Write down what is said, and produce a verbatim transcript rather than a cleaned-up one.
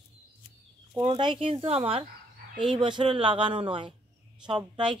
কোনোটাই কিন্তু আমার এই বছরের লাগানো নয়, সবটাই।